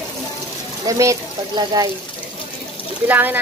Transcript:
Limit, paglagay. Bibilangin.